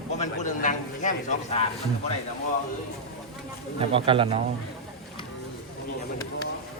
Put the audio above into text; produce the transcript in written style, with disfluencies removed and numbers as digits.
ว่ามันผู้หนึ่งนั่งแค่สองสามบ่ได้แต่ว่า ยับเอากันละเนาะ